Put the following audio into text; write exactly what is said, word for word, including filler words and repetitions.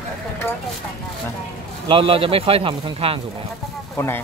นะ เราเราจะไม่ค่อยทำข้างๆถูกไหมครับ คนไหน